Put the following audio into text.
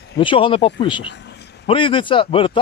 Нічого не попишеш. Прийдеться вертатися.